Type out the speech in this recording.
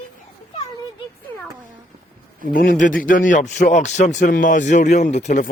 Bir tane diksin havaya. Bunun dediklerini yap. Şu akşam senin maziye uğrayalım da telefon.